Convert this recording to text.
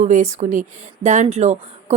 వేసుకుని దాంట్లో.